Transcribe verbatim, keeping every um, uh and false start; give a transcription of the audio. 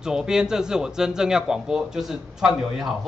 左边这是我真正要广播，就是串流也好。